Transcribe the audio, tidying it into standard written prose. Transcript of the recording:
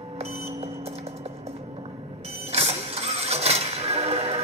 (no speech)